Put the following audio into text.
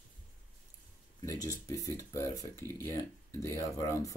They just fit perfectly, yeah. They have around